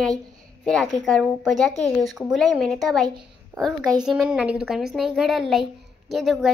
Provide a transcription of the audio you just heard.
आई। फिर आखिरकार वो ऊपर जाके उसको बुलाई मैंने, तब आई। और गाइस ये मैंने नानी की दुकान में से नई घड़ियाल लाई। ये देखो।